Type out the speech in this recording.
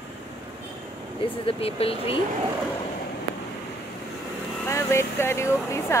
This is the peepal tree. मैं wait कर रही हूँ, प्लीज।